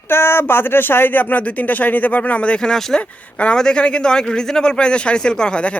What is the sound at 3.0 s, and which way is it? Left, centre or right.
Speech, centre.